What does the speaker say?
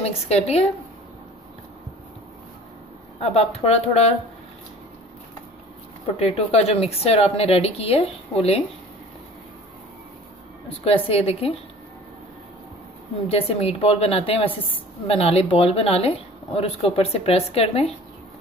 Mix कर लिया। अब आप थोड़ा थोड़ा पोटैटो का जो मिक्सचर आपने रेडी किया है वो लें, उसको ऐसे देखें जैसे मीट बॉल बनाते हैं वैसे बना ले, बॉल बना लें और उसको ऊपर से प्रेस कर दें।